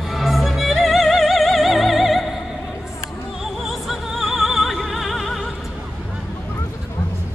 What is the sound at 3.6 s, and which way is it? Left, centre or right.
Music, centre.